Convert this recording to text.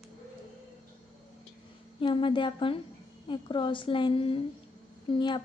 यामध्ये आपण क्रॉस लाईननी.